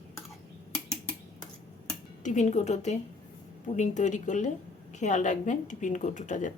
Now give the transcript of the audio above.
Tiffin কৌটোতে pudding তৈরি করলে খেয়াল রাখবেন টিফিন কৌটোটা যাতে।